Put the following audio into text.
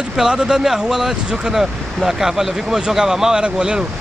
De pelada da minha rua lá na Tijuca, na Carvalho Alvim, como eu jogava mal, era goleiro.